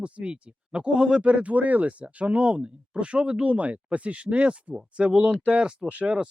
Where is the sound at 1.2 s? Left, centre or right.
Right.